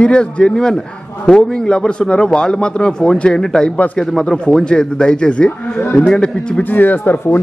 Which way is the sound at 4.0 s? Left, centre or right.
Centre.